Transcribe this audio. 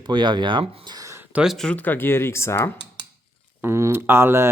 Pojawia. To jest przerzutka GRX-a, ale